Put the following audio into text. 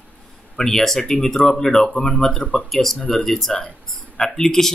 पण यासाठी मित्रो, आपले डॉक्युमेंट मात्र पक्के असणं गरजेचं आहे. ॲप्लिकेशन.